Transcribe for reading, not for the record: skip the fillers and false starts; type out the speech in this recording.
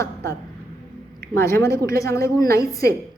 वागतात. माझ्यामध्ये कुठले चांगले गुण नाहीच आहेत.